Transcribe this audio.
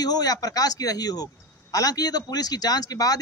हो या प्रकाश की रही होगी। हालांकि ये तो पुलिस की जांच के बाद।